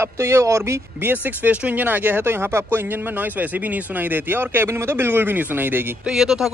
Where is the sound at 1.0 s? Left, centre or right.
Right.